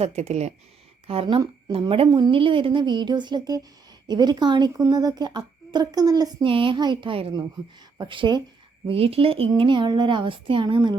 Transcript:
സത്യത്തിൽ. കാരണം നമ്മുടെ മുന്നിൽ വരുന്ന വീഡിയോസിലൊക്കെ ഇവർ കാണിക്കുന്നതൊക്കെ അത്രക്ക് നല്ല സ്നേഹമായിട്ടായിരുന്നു. പക്ഷേ വീട്ടിൽ ഇങ്ങനെയുള്ളൊരവസ്ഥയാണ്.